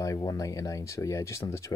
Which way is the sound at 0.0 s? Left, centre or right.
Left.